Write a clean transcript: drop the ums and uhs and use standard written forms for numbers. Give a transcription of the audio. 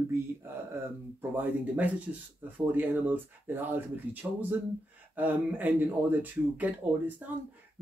Be providing the messages for the animals that are ultimately chosen. And in order to get all this done,